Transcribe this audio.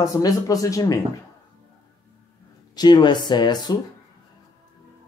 Faço o mesmo procedimento. Tiro o excesso.